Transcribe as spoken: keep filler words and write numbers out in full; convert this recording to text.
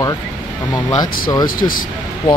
Park on Montlack. So it's just